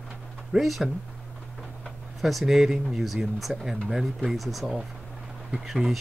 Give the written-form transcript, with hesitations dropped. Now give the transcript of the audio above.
Fascinating museums and many places of recreation.